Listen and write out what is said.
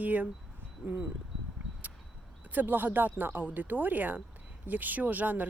І це благодатна аудиторія, якщо жанр.